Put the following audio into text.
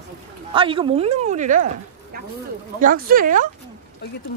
아, 이거 먹는 물이래. 약수. 약수예요? 이게 또.